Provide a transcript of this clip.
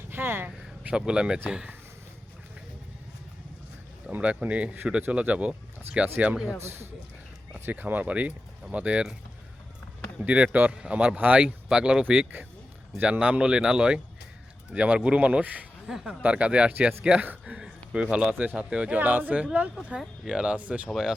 হ্যাঁ, সবগুলা ম্যাচিং। আমরা এখনই শুটে চলে যাব। আজকে আছি আমরা আছি খামার বাড়ি। আমাদের ডিরেক্টর আমার ভাই পাগলা রফিক, যার নাম নলে না লয়, যে আমার গুরু মানুষ, তার কাজে আসছি আজকে। খুবই ভালো আছে, সাথে ওই জরা আছে, দুলাল কোথায়? ইয়ারা আছে, সবাই।